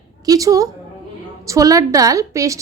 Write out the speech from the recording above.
কিছু ছোলার ডাল পেস্ট।